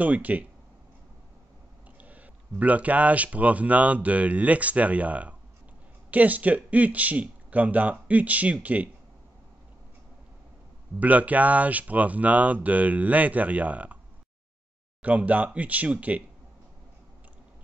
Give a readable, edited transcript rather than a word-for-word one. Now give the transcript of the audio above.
Uke. Blocage provenant de l'extérieur. Qu'est-ce que uchi, comme dans uchi-uke? Blocage provenant de l'intérieur. Comme dans uchi-uke.